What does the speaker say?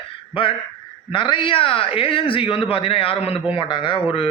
But நிறையா ஏஜென்சிக்கு வந்து பார்த்தீங்கன்னா யாரும் வந்து போக மாட்டாங்க. ஒரு